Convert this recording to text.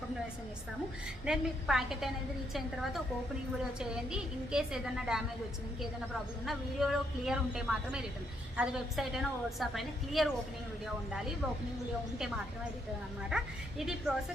ఇస్తాము. Then మీకు packet అనేది రీచ్ అయిన తర్వాత ఒక ఓపెనింగ్ వీడియో చేయండి. ఇన్ కేస్ ఏదైనా డ్యామేజ్ వచ్చింది, ఇంకేదైనా ప్రాబ్లం ఉన్నా వీడియోలో క్లియర్ ఉంటే మాత్రమే రిటర్న్. అది వెబ్సైట్ అయినా వాట్సాప్ అయినా clear opening video ఉండాలి. ఓపెనింగ్ వీడియో ఉంటే మాత్రమే రిటర్న్ అనమాట. ఇది ప్రాసెస్.